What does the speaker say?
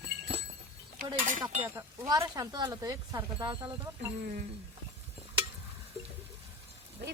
कढई बी तापली आता. वारं शांत झालं तर एक सारखं जाळ चालत बरं का.